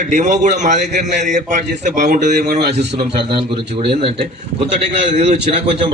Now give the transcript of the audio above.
Demo కూడా మా దగ్గరనే అది ఏర్పాటు చేస్తే బాగుంటుంది ఏమో అని ఆశిస్తున్నాం సార్. దాని గురించి కూడా ఏంటంటే కొత్త టెక్నాలజీ ఏది వచ్చినా కొంచెం.